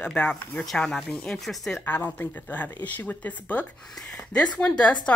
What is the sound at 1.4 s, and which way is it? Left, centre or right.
Speech, centre.